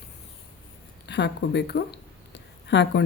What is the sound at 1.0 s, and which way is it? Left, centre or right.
Speech, left.